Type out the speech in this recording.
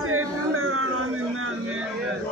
ചേട്ടന്റെ കാണാൻ നിന്നെ അങ്ങേരുടെ.